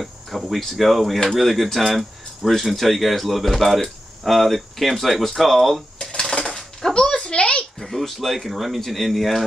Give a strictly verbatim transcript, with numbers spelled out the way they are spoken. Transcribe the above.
A couple weeks ago, and we had a really good time. We're just going to tell you guys a little bit about it. Uh, the campsite was called Caboose Lake. Caboose Lake in Remington, Indiana.